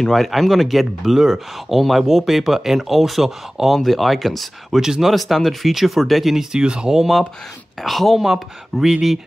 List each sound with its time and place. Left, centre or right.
0.1 s speech: centre
3.7 s speech: centre
6.5 s speech: right
7.0 s speech: centre